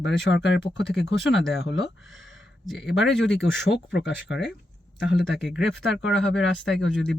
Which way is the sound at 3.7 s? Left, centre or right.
Left.